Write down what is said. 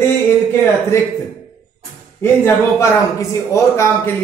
इनके अतिरिक्त इन जगहों पर हम किसी और काम के लिए।